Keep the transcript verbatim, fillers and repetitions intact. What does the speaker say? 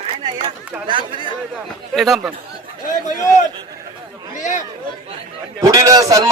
ए, थांब थांब. पुढील सन्मान.